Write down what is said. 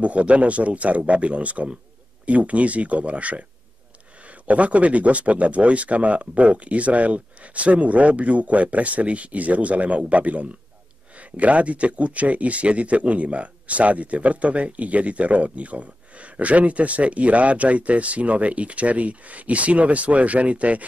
Nabuhodonozoru, caru Babilonskom. I u knjizi govoraše: Ovako veli Gospod nad vojskama, Bog Izrael, svemu roblju koje preselih iz Jeruzalema u Babilon. Gradite kuće i sjedite u njima, sadite vrtove i jedite rod njihov. Ženite se i rađajte sinove i kćeri, i sinove svoje ženite.